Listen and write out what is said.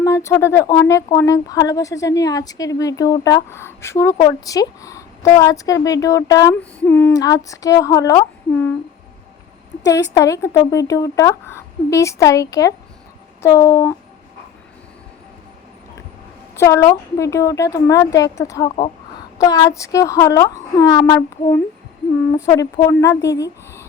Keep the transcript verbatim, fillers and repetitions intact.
আমার ছোটদের অনেক অনেক ভালোবাসা জানিয়ে আজকের ভিডিওটা শুরু করছি। তো আজকের ভিডিওটা আজকে হলো তেইশ তারিখ, তো ভিডিওটা বিশ তারিখের। তো চলো ভিডিওটা তোমরা দেখতে থাকো। তো আজকে হলো আমার বোন, সরি বোন না দিদি।